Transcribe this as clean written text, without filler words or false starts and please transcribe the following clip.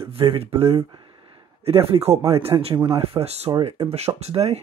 Vivid Blue. It definitely caught my attention when I first saw it in the shop today.